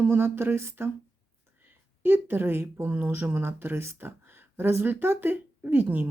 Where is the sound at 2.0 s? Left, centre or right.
Right.